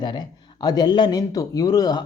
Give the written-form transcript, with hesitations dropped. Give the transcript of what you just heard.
ಅದೆಲ್ಲ ನಿಂತು ಇವರು.